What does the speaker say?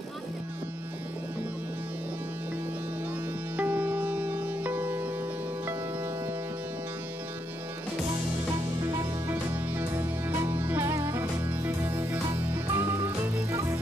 (no speech)